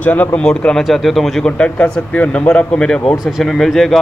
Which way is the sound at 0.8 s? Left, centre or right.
Centre.